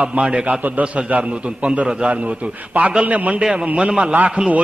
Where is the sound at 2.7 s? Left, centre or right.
Right.